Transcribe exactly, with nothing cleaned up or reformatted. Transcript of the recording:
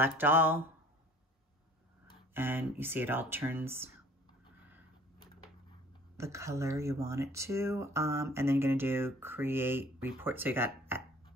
Select all, and you see it all turns the color you want it to. Um, and then you're gonna do create report. So you got